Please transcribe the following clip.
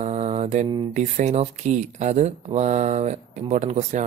Then design of key, അത് important question.